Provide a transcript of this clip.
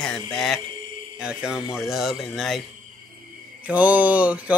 Had him back. I'll show him more love and life. Show.